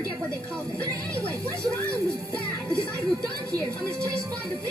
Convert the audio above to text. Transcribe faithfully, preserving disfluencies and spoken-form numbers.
Forget what they called it. But anyway, Pleasure Island was bad because I grew done here. I was chased by the